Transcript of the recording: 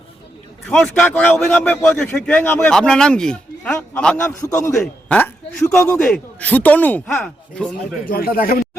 সংস্কার করা অবিলম্বে প্রয়োজন। সেই ড্রেন আমরা। আপনার নাম কি? হ্যাঁ, আমার নাম সুতনু দে। হ্যাঁ, সুতনু দে। সুতনু। হ্যাঁ। জলটা দেখাবেন।